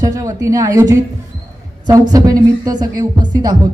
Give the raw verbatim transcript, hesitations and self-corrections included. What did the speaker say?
पक्षाच्या वतीने आयोजित चौकसभेनिमित्त सगळे उपस्थित आहोत.